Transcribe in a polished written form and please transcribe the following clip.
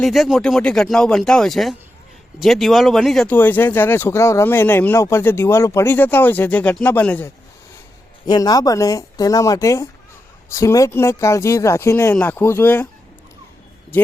લીધે જ મોટી મોટી ઘટનાઓ બનતા હોય છે. જે દિવાલો બની જતું હોય છે, જ્યારે છોકરાઓ રમે અને એમના ઉપર જે દિવાલો પડી જતા હોય છે, જે ઘટના બને છે, એ ના બને તેના માટે સિમેન્ટને કાળજી રાખીને નાખવું જોઈએ. જે.